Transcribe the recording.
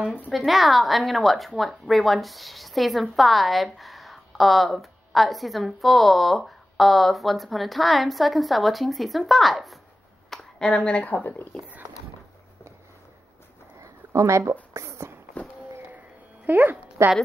But now I'm going to rewatch season 5 of season 4 of Once Upon a Time, so I can start watching season 5. And I'm going to cover these. All my books. So yeah, that is.